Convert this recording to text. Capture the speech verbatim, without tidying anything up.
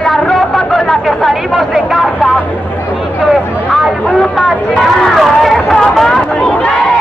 La ropa con la que salimos de casa y que algún machirulo.